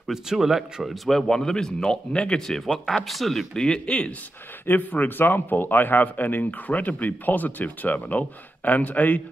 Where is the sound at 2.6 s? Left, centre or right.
Centre.